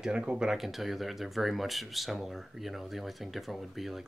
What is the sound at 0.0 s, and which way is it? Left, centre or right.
Speech, centre.